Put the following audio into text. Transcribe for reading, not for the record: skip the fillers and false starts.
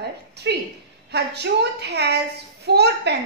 3. Harjot has 4 pens.